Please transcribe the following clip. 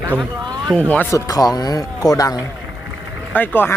ตรงหัวสุดของโกดัง ไอ้ยโกห